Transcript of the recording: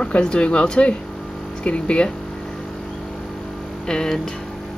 Rocco's doing well too. He's getting bigger. And